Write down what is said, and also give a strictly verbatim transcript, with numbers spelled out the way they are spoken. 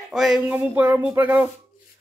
ओए मुंह पर मुंह पर करो।